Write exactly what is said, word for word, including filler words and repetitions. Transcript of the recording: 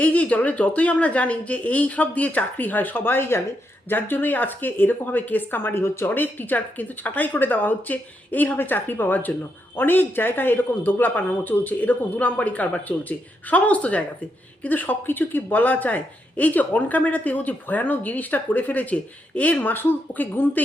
এই যে জলে যতই আমরা জানি যে এই সব দিয়ে চাকরি হয়, সবাই জানে, যার জন্যই আজকে এরকমভাবে কেস কামারি হচ্ছে। অনেক টিচার কিন্তু ছাঁটাই করে দেওয়া হচ্ছে এইভাবে চাকরি পাওয়ার জন্য। অনেক জায়গায় এরকম দোগলা পানামো চলছে, এরকম দুনাম্বারি কারবার চলছে সমস্ত জায়গাতে। কিন্তু সব কিছু কি বলা যায়? এই যে অন ক্যামেরাতে ও যে ভয়ানক জিনিসটা করে ফেলেছে, এর মাসুল ওকে গুনতেই।